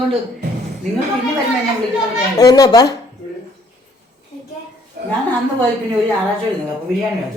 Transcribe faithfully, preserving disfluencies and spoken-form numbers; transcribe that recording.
കൊണ്ട് നിങ്ങൾ പിന്നെ വരുമ്പോ എന്നെ വിളിക്കുന്നത്. എന്നാപ്പാ? ഞാൻ അന്ന് പോയി പിന്നെ ഒരു ഞായറാഴ്ച വരുന്നു, കപ്പ ബിരിയാണി.